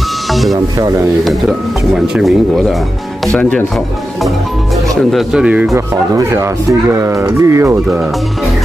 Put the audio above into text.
非常漂亮一个，这晚清民国的啊，三件套。现在这里有一个好东西啊，是一个绿釉的。